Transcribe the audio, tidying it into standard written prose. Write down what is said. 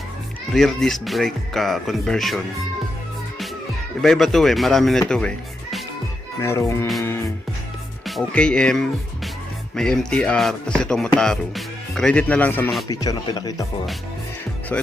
Rear disc brake conversion. Iba-iba to eh, marami na to eh. Merong OKM, may MTR, tapos ito Motaro. Credit na lang sa mga picture na pinakita ko ah. So.